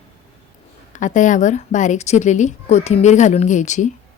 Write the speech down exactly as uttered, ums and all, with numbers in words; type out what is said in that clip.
आता यावर बारीक चिरलेली कोथिंबीर घालून घ्यायची.